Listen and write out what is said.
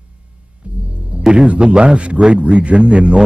It is the last great region in North